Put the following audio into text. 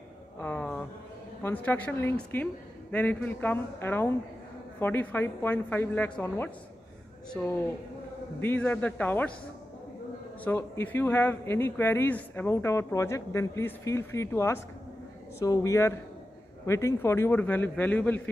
construction link scheme, then it will come around 45.5 lakhs onwards. So these are the towers. So if you have any queries about our project, then please feel free to ask. So we are waiting for your valuable feedback.